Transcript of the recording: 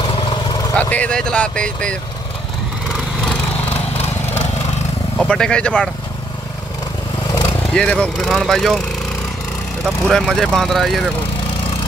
तेज तेज चला, तेज तेज। और बटे खाई चबाड़। ये देखो किसान भाइयों, ये तो पूरे मजे बांध रहा है। ये देखो।